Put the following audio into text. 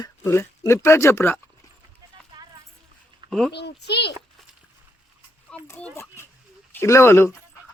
నువ్వులే. నీ పేరు చెప్పురా. ఇల్లే వాళ్ళు.